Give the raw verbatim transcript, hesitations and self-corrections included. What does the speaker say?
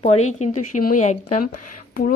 পরেই কিন্তু সিমুই একদম পুরো।